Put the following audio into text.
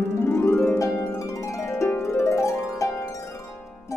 (no speech)